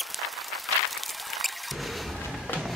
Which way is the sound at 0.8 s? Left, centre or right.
Centre.